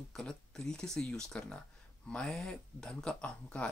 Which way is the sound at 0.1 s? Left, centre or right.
Centre.